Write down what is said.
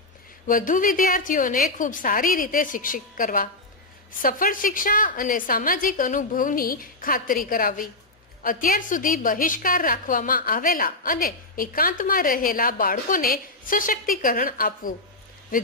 વધુ વિદ્યાર્થીઓને ખૂબ સારી રીતે શિક્ષિત કરવા, સફળ શિક્ષા અને સામાજિક અનુભવની ખાતરી કરાવવી, અત્યાર સુધી બહિષ્કાર રાખવામાં આવેલા અને એકાંતમાં રહેલા બાળકોને સશક્તિકરણ આપવું.